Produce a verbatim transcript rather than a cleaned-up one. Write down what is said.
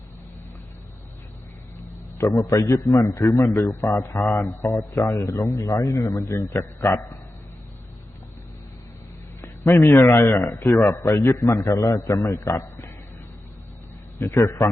แต่เมื่อไปยึดมั่นถือมั่นโดยอุปาทานพอใจหลงไหลนั่นมันจึงจะกัด ไม่มีอะไรอ่ะที่ว่าไปยึดมั่นกันแล้วจะไม่กัด นี่ช่วยฟัง